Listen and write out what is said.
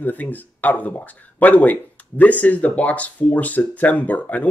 The things out of the box. By the way, this is the box for September. I know.